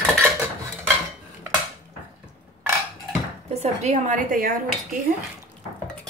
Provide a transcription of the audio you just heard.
तो सब्जी हमारी तैयार हो चुकी है।